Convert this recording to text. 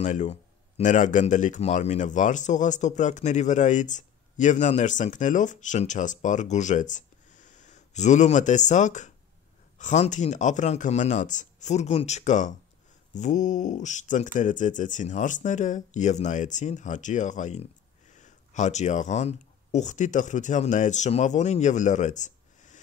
Անելու։ Նրա գնդլիկ մարմինը վար սողաց տոպրակների վրայից, և նա ներս ընկնելով շնչասպառ գուժեց։ Զուլումը տեսա՞ք։ Խանթին ապրանքը մնաց, ֆուրգուն չկա։ Վուշ, ծնկները ծեծեցին հարսները և նայեցին Հաճի աղային։ Հաճի աղան ուխտի տխրությամբ նայեց Շմավոնին և լռեց։